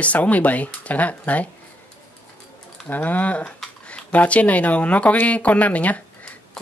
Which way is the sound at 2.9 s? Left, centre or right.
Left.